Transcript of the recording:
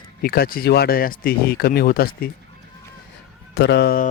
पिकाची जी वाढ असते ही कमी होत असते. तर.